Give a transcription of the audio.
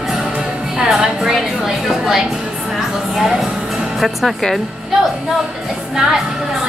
I don't know, my brain is like just blank. Just looking at it. That's not good. No, it's not because I don't